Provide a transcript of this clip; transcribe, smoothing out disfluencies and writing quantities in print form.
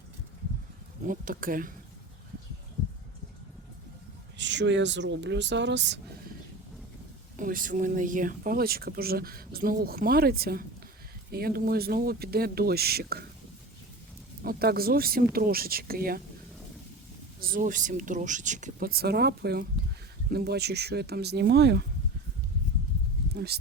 От таке. Що я зроблю зараз? Ось в мене є паличка, бо вже знову хмариться. І я думаю, знову піде дощик. Отак зовсім трошечки я зовсім трошечки поцарапаю. Не бачу, що я там знімаю. Ось.